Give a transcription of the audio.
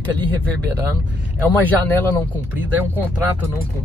Ali reverberando, é uma janela não cumprida, é um contrato não cumprido.